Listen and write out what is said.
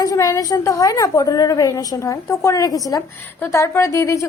Marination তো হয় না, পটলেরও ম্যারিনেশন হয়, তো করে রেখেছিলাম। তো তারপরে দিয়ে দিয়েছি।